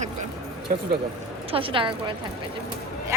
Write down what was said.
থাকবে? 600 টাকা। 600 টাকা করে থাকবে।